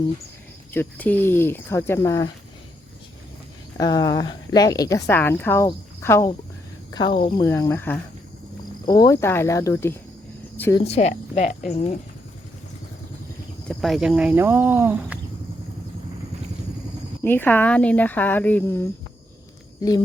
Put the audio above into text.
จุดที่เขาจะมา แลกเอกสารเข้าเมืองนะคะ โอ้ยตายแล้วดูดิ ชื้นแฉะแบะอย่างนี้ จะไปยังไงเนาะ นี่ค่ะนี่นะคะ ริม